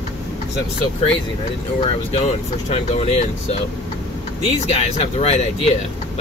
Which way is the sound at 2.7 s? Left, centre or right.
Centre.